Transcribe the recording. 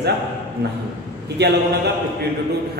नाही. किती आला गुणाकार? 50 into 2.